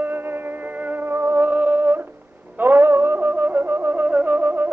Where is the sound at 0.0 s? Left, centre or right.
Right.